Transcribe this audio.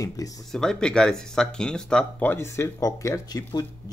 Simples. Você vai pegar esses saquinhos, tá? Pode ser qualquer tipo de